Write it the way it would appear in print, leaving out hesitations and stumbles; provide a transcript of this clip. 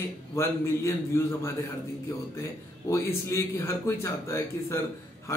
1 million views हमारे हर दिन के होते हैं। वो इसलिए कि हर कोई चाहता है कि सर।